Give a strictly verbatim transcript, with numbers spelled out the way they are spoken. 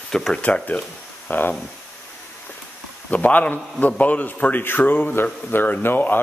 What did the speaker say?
to protect it. Um, the bottom of the boat is pretty true. There, there are no